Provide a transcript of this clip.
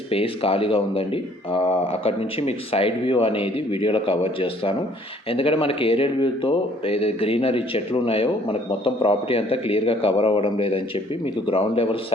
Space ఖాళీగా ఉందండి. అక్కడ నుంచి మీకు సైడ్ వ్యూ అనేది వీడియోలో కవర్ చేస్తాను. ఎందుకంటే మనకి ఏరియల్ వ్యూతో ఏదైతే గ్రీనరీ చెట్లు ఉన్నాయో మనకు మొత్తం ప్రాపర్టీ అంతా క్లియర్గా కవర్ అవ్వడం లేదని చెప్పి మీకు గ్రౌండ్ లెవెల్.